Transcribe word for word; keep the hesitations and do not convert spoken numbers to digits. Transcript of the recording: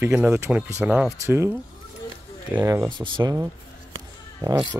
You get another twenty percent off too. Damn, that's what's up. That's